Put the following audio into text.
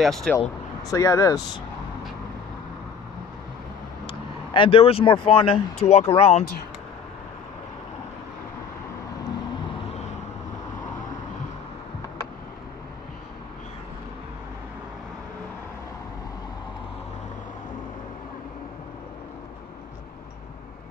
Still. So yeah, it is. And there is more fun to walk around.